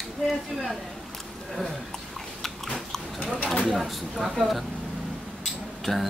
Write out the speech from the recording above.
자, 바울이 나왔으니까 일단 짠.